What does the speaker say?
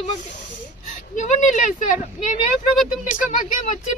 మాకు ఎవరిని లేదు సార్. మేము ఏ ప్రభుత్వం ఇంకా మాకేం వచ్చి.